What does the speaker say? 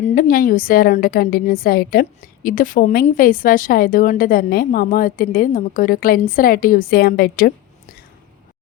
രണ്ടും ഞാൻ യൂസ് ചെയ്യാറുണ്ട് കണ്ടിന്യൂസ് ആയിട്ട്. ഇത് foaming face wash ആയതുകൊണ്ട് തന്നെ മാമാഎർത്തിന്റെ നമുക്കൊരു ക്ലെൻസറായിട്ട് യൂസ് ചെയ്യാൻ പറ്റും.